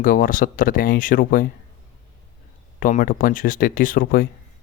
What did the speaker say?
गवार 70 ते 80 रुपये. टोमॅटो 25 ते 30 रुपये.